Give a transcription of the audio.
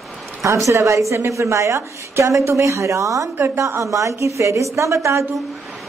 आप सल्लल्लाहु अलैहि वसल्लम ने फरमाया, क्या मैं तुम्हें हराम करदा अमाल की फहरिस्त ना बता दूं?